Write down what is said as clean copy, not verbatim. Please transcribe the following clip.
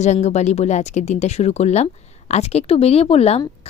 বজরঙ্গবালি বলে আজকের দিনটা শুরু করলাম। আজকে একটু বেরিয়ে পড়লাম।